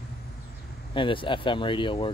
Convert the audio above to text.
And this FM radio works.